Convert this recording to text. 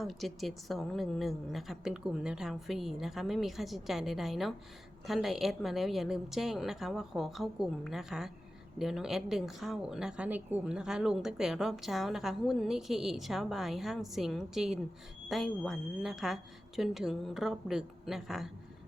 977211 นะคะ เป็นกลุ่มแนวทางฟรีนะคะ ไม่มีค่าใช้จ่ายใดๆเนาะท่านใดแอดมาแล้วอย่าลืมแจ้งนะคะ ว่าขอเข้ากลุ่มนะคะ เดี๋ยวน้องแอดดึงเข้านะคะ ในกลุ่มนะคะ ลงตั้งแต่รอบเช้านะคะ หุ้นนิเคอิเช้าบ่ายห้างสิงห์จีนไต้หวันนะคะ จนถึงรอบดึกนะคะ